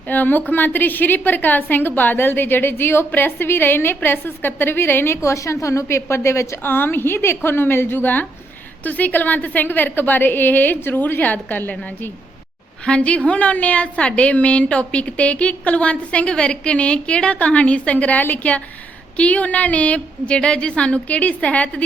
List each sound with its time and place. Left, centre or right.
0.1 s a woman's voice: left
3.1 s a woman's voice: left
5.1 s a woman's voice: left
6.6 s a woman's voice: left
13.0 s a woman's voice: left